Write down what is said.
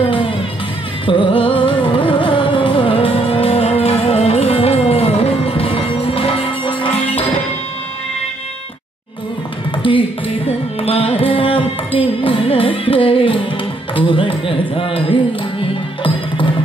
പിതന്മാരാം നിങ്ങളത്രയും കുറഞ്ഞ സാരി.